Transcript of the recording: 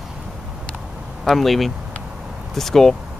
I'm leaving. To school.